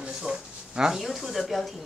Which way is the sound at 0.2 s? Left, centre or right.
Centre.